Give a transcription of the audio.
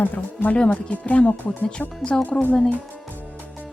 Малюємо такий прямокутничок заокруглений.